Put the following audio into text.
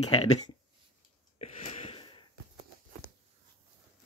Head.